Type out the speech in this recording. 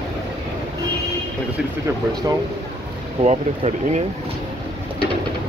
You can see the City of Bridgetown Cooperative Credit Union.